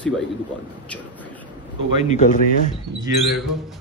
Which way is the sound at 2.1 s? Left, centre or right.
Left.